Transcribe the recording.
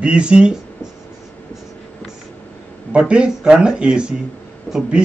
BC बटे कर्ण AC। तो